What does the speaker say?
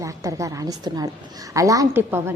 యాక్టర్గా రాణిస్తున్నాడు. అలాంటి పవన్.